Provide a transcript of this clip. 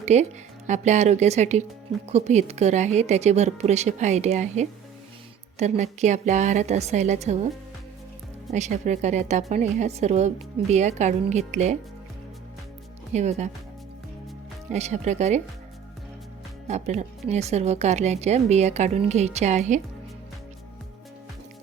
ते आपल्या आरोग्यासाठी खूप हितकर आहे, त्याचे भरपूर असे फायदे आहेत. तर नक्की आपल्या आहारात असायलाच हवं. अशा प्रकारे आता आपण ह्या सर्व बिया काढून घेतल्या. हे बघा, अशा प्रकारे आपल्याला हे सर्व कारल्याच्या बिया काढून घ्यायच्या आहे.